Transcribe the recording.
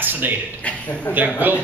Fascinated. They will.